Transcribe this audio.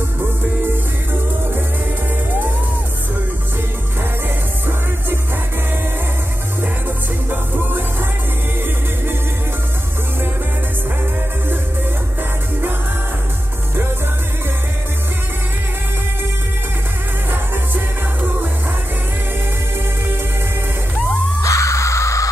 못 매일 기도해. 솔직하게 솔직하게 나 놓친 거 후회하기. 나만의 사랑 절대 없다는 걸 여전히 느끼기. 하늘 치며 후회하기.